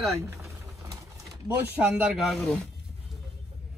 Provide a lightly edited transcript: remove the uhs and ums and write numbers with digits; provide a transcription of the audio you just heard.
बहुत शानदार घाघरो।